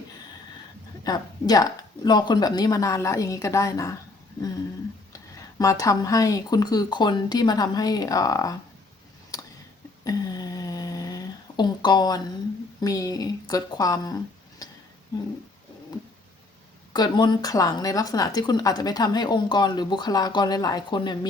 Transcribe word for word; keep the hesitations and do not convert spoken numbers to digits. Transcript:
แบบอย่ารอคนแบบนี้มานานแล้วอย่างนี้ก็ได้นะ อืม มาทำให้คุณคือคนที่มาทำให้เอ่อ เอ่อองค์กร มีเกิดความ เกิดมนต์ขลังในลักษณะที่คุณอาจจะไปทำให้องค์กรหรือบุคลากรหลาย ๆ คนเนี่ยมี